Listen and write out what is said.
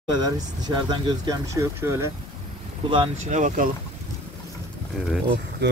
Kadar hiç dışarıdan gözüken bir şey yok. Şöyle kulağın içine bakalım. Evet. Of.